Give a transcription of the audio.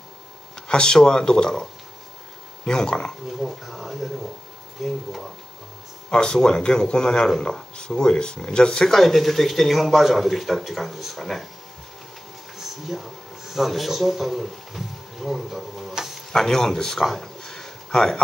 発祥はどこだろう。日本かな。日本、あ、いやでも言語は。あ、すごいね。言語こんなにあるんだ。すごいですね。じゃあ世界で出てきて日本バージョンが出てきたっていう感じですかね。いや、なんでしょう。最初は多分日本だと思います。あ、日本ですか。はい。